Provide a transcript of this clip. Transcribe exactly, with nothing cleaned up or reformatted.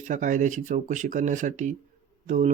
कायद्याची चौकशी करण्यासाठी दोन.